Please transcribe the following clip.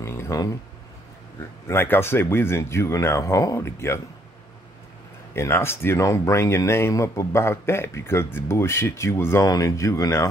Mean, homie. Like I said, we was in juvenile hall together. And I still don't bring your name up about that because the bullshit you was on in juvenile